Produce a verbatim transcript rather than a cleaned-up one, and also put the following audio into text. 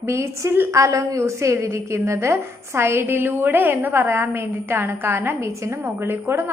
ബീച്ചിൽ along use ചെയ്തിരിക്കുന്നത് സൈഡിലൂടെ എന്ന് പറയാൻ വേണ്ടിയിട്ടാണ്. കാരണം ബീച്ചിന് മുകളിൽ കൂടെ.